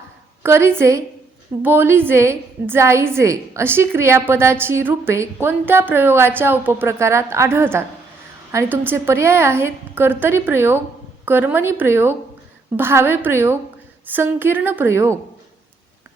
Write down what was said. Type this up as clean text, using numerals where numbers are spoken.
करीजे, बोलीजे, जाईजे अशी क्रियापदाची रूपे कोणत्या प्रयोगाच्या उपप्रकारात आढळतात? आणि तुमचे पर्याय आहेत कर्तरी प्रयोग, कर्मणी प्रयोग, भावे प्रयोग, संकीर्ण प्रयोग.